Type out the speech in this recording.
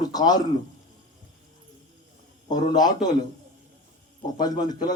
కార్లు, ఒక 2 ఆటోలు, ఒక 10 మంది పిల్లలు.